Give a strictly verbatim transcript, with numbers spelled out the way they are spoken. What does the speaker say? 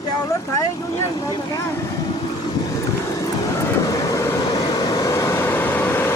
เดี๋ยวรถไถอยู่เงี้ยกันนะ